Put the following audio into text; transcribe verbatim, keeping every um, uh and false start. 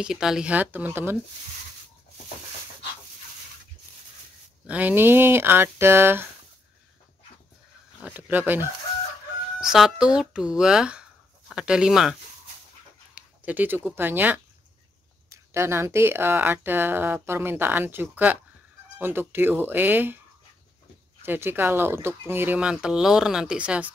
Kita lihat teman-teman. Nah, ini ada ada berapa ini? Satu, dua, ada lima. Jadi cukup banyak. Dan nanti uh, ada permintaan juga untuk D O E. Jadi kalau untuk pengiriman telur nanti saya